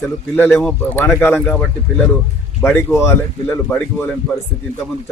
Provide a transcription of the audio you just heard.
పిల్లలేమో వానాకాలం కాబట్టి పిల్లలు బడికి పోవాలి, పిల్లలు బడికి పోలేని పరిస్థితి. ఇంతకుముందు.